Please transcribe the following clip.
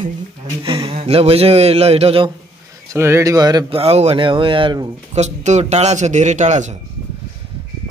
ल भइसक्यो, ल हिँड जाउँ। चलो रेडी भएर आऊ भने हो यार, कस्तो टाढा छ, धेरै टाढा छ।